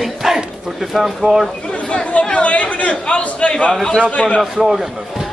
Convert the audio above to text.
45 kvar. Kom op jongen, 1 minuut. Alles geven. Han är trött på de där slagen nu.